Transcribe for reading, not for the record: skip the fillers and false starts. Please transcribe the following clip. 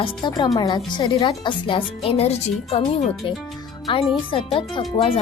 जास्त प्रमाणात शरीरात असल्यास एनर्जी कमी होते आणि सतत थकवा.